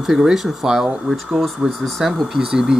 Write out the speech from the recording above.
Configuration file, which goes with the sample PCB.